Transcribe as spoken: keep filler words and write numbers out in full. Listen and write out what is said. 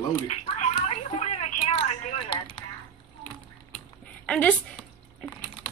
Loaded. How are you holding the camera and doing this? I'm just.